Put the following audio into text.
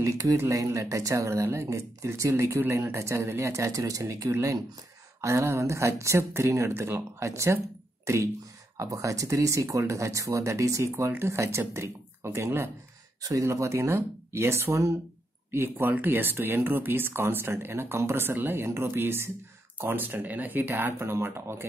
Liquid லைனில் touch ஆகுறதால, இங்கே liquid லைனில் டச் ஆகுது இல்லையா, saturation liquid line, அதனால் அது வந்து HF3ன்னு எடுத்துக்கலாம். HF3. அப்போ H3 is equal to H4, that is equal to HF3. ஓகேங்களா? ஸோ இதில் பார்த்தீங்கன்னா S1 equal to S2, entropy is constant. ஏன்னா கம்ப்ரஸரில் entropy is constant, ஏன்னா ஹீட் ஆட் பண்ண மாட்டோம். ஓகே.